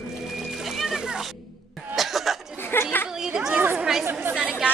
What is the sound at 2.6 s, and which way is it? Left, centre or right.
Chatter, left.